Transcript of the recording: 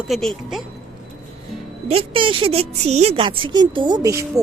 দেখতে দেখতে এসে দেখছি গাছে কিন্তু বেশ।